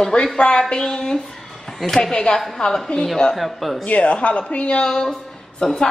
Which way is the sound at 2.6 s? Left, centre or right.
Left.